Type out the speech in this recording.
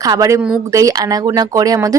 খাবারে মুখ দেয়, আনাগোনা করে আমাদের।